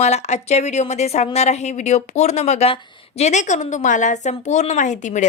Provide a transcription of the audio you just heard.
मला आजच्या व्हिडिओमध्ये सांगणार आहे. व्हिडिओ पूर्ण बघा, जेणेकरून तुम्हाला संपूर्ण माहिती मिळेल.